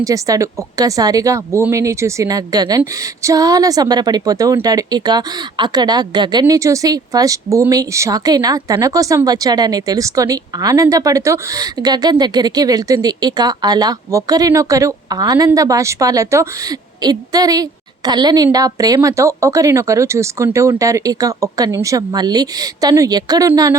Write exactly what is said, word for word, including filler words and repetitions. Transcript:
చేస్తాడు. ఒక్కసారిగా భూమిని చూసిన గగన్ చాలా సంబరపడిపోతూ ఉంటాడు. ఇక అక్కడ గగన్ని చూసి ఫస్ట్ భూమి షాక్ అయినా తన కోసం వచ్చాడని తెలుసుకొని ఆనందపడుతూ గగన్ దగ్గరికి వెళ్తుంది. ఇక అలా ఒకరినొకరు ఆనంద బాష్పాలతో ఇద్దరి కళ్ళ నిండా ప్రేమతో ఒకరినొకరు చూసుకుంటూ ఉంటారు. ఇక ఒక్క నిమిషం మళ్ళీ తను ఎక్కడున్నానో.